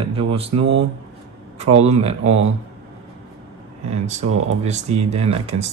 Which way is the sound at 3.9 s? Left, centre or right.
Right.